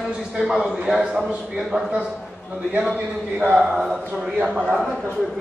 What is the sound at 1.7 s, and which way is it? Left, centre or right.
Speech, right.